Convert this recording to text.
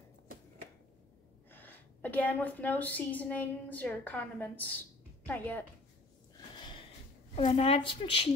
Again, with no seasonings or condiments. Not yet. And then add some cheese.